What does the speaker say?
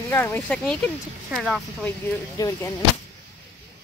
You gotta wait a second. You can turn it off until we do it again, you know?